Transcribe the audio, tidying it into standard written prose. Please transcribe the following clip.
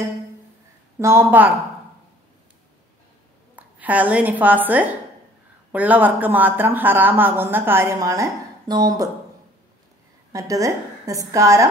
നോമ്പാണ്. ഹൈള് നിഫാസ് ഉള്ളവർക്ക് മാത്രം ഹറാമാകുന്ന കാര്യമാണ് നോമ്പ്. മറ്റത് നിസ്കാരം.